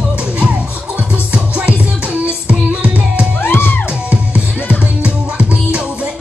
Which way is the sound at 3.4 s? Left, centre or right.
Left.